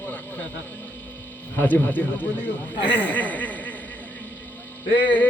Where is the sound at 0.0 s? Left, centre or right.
Left.